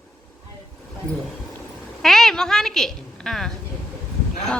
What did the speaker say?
ఏ మొహానికి.